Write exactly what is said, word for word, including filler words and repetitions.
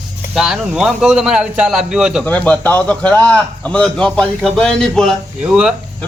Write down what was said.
ચાનું નામ કહું, તમારે આવી ચા લાવવી હોય તો. તમે બતાવો તો ખરા, અમે તો જો પાછી ખબર નહીં પડે. એવું હે?